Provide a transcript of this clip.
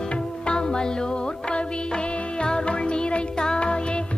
அமலோற்பவியே அருள் நிறை தாயே.